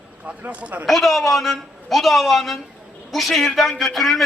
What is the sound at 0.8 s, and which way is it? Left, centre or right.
A man's voice, centre.